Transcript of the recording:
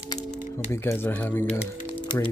Hope you guys are having a great